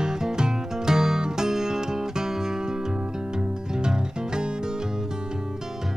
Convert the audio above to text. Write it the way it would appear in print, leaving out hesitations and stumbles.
(no speech)